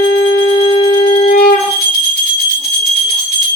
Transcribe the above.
(no speech)